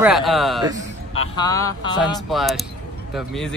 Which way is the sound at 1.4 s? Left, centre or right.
Centre.